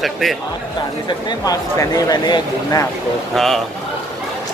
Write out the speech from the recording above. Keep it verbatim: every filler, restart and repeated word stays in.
सकते। मास्क पहन नहीं सकते, मास्क पहने ही पहने घूमना है आपको। हाँ।